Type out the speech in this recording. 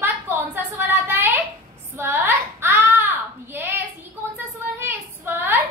बाद कौन सा स्वर आता है? स्वर आ। यस, ये कौन सा स्वर है? स्वर।